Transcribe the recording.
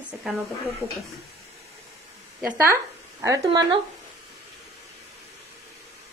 Seca, no te preocupes. ¿Ya está? A ver tu mano.